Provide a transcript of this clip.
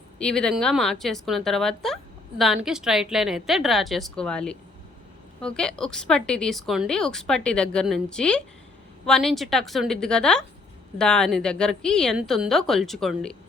ఈ విధంగా మార్క్ చేసుకున్న తర్వాత దానికి స్ట్రైట్ లైన్ అయితే డ్రా చేసుకోవాలి. ఓకే, ఉక్స్ పట్టి తీసుకోండి. ఉక్స్ పట్టి దగ్గర నుంచి 1 ఇంచ్ టక్స్ ఉండిద్ది కదా, దాని దగ్గరికి ఎంత ఉందో కొలుచుకోండి.